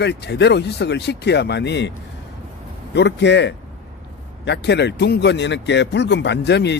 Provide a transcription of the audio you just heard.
제대로 희석을 시켜야만이 요렇게 약해를 둥근 이렇게 붉은 반점이.